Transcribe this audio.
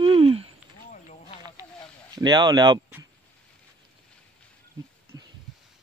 แล้วแล้ว